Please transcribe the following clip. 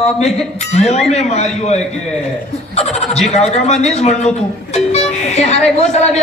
मों में मारियो है के। जे कालका मां नी वणनो तू। के हारे बहुत साला।